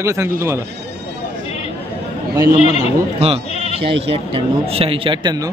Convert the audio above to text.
सगळं सांगतो तुम्हाला. मोबाईल नंबर सांगू? हां. 8698. 8698.